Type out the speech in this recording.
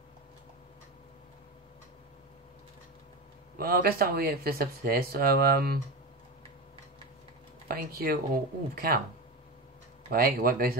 Well, I guess that'll be it for this episode here, so, thank you all. Ooh, cow. Wait, it won't be.